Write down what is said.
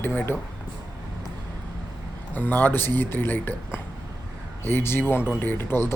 Ultimate Nord CE 3 Lite, 8 GB 128, 12.